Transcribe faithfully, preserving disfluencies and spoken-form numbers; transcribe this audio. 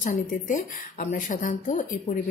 সান্নিধ্যতে আমরা সাধারণত এই পরিবেশ।